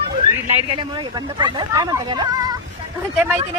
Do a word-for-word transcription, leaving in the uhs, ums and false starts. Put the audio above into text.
Light गेल्यामुळे हे बंद पडलं. काय म्हणतात याला? ते माहिती नाही.